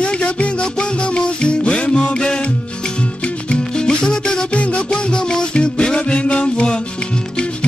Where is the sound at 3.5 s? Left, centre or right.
Centre.